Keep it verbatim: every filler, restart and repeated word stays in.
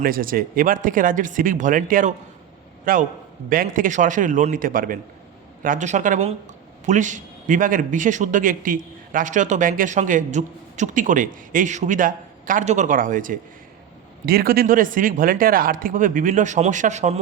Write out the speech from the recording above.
এসেছে। এবার থেকে রাজ্যের সিভিক ভলেন্টিয়াররাও ব্যাংক থেকে সরাসরি লোন নিতে পারবেন। রাজ্য সরকার এবং পুলিশ বিভাগের বিশেষ উদ্যোগে একটি রাষ্ট্রায়ত্ত ব্যাংকের সঙ্গে চুক্তি করে এই সুবিধা কার্যকর করা হয়েছে। দীর্ঘদিন ধরে সিভিক ভলেন্টিয়াররা আর্থিকভাবে বিভিন্ন সমস্যার সম্মুখীন।